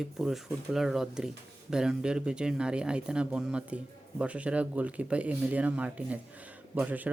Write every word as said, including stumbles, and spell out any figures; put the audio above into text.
পুরুষ footballer Rodri, Ballon d'Or বিজয়ী নারী আইতানা বোনমাতি, বর্ষসেরা গোলকিপার এমিলিয়ানো মার্টিনেজ, বর্ষসেরা।